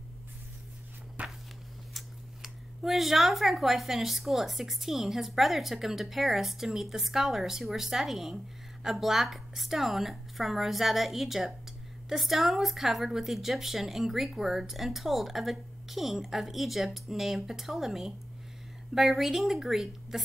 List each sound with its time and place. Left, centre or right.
1.2 s walk: right
2.0 s speech: centre